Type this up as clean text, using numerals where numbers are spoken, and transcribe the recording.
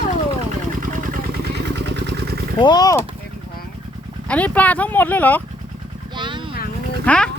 โห อันนี้ปลาทั้งหมดเลยเหรอ ยัง ฮะ